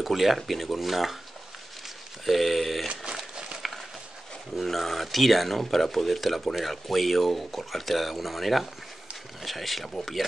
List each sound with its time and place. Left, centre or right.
0.0 s speech: centre
2.2 s speech: centre
3.1 s a sound: centre
4.6 s speech: centre